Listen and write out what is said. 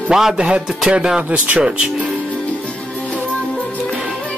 Why they had to tear down this church?